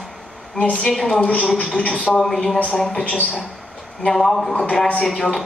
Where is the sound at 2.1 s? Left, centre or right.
Centre.